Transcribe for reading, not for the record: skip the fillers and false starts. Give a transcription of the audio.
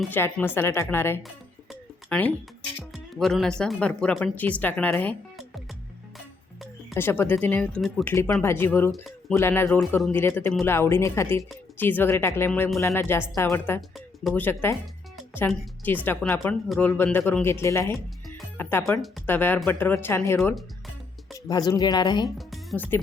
चाट मसाला टाकणार आहे आणि वरून असं भरपूर आपण चीज टाकणार आहे. अशा पद्धतीने तुम्ही कुठली पण भाजी भरून मुलांना रोल करून दिले तर ते मुलं आवडीने खातील. चीज वगैरे टाकल्यामुळे मुलांना जास्त आवडतात. बघू शकताय, छान चीज टाकून आपण रोल बंद करून घेतलेला आहे. आता आपण तव्यावर बटरवर छान हे रोल भाजून घेणार आहे. नुसती.